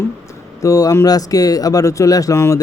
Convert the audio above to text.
তো আমরা আজকে আবারও চলে আসলাম আমাদের।